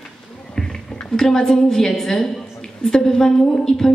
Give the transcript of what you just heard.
W gromadzeniu wiedzy, zdobywaniu i